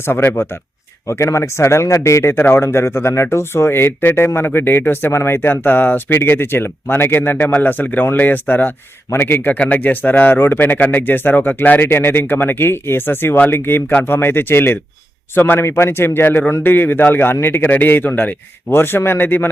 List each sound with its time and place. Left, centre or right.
0.0 s speech: left
1.0 s a man's voice: left
9.6 s speech: centre